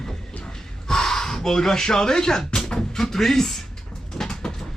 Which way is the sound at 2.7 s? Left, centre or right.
Centre.